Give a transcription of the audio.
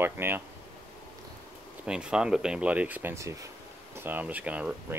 Bike now. It's been fun, but been bloody expensive. So I'm just going to ring.